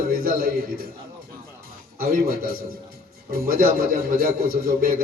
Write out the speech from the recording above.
Visa લઈ દીધા. આવી માતા છું, પણ મજા મજા મજા કહું છું. જો બે.